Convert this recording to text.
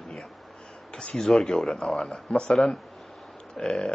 نییە، کەسی زۆر گەورەن ئەوانە. مەسەلەن.